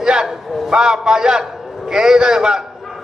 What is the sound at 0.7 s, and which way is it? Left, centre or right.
A man's voice, centre.